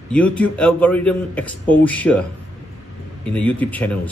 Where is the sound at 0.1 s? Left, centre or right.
Centre.